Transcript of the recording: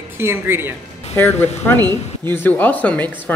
Key ingredient. Paired with honey, yuzu also makes for